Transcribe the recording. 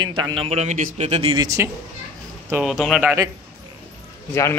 তার নম্বর আমি ডিসপ্লেতে দিয়ে দিচ্ছি, তো তোমরা ডাইরেক্ট যার।